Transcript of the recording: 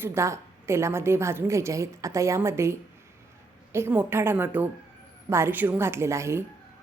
सुद्धा तेलामध्ये भाजून घ्यायचे आहेत. आता यामध्ये एक मोठा टोमॅटो बारीक चिरून घातलेला आहे.